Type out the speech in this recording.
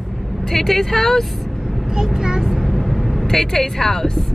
Tay Tay's house? Tay Tay's. Tay Tay's house.